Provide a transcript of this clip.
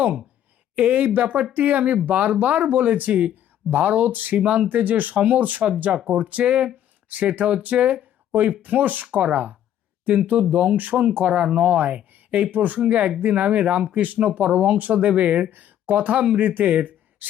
এবং এই ব্যাপারটি আমি বারবার বলেছি, ভারত সীমান্তে যে সমরসজ্জা করছে সেটা হচ্ছে ওই ফোঁস করা, কিন্তু দংশন করা নয়। এই প্রসঙ্গে একদিন আমি রামকৃষ্ণ পরমহংসদেবের কথামৃতের